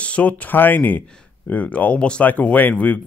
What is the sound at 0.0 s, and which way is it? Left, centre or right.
A man's voice, centre.